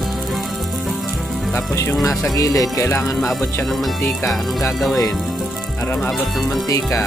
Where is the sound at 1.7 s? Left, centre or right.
Left.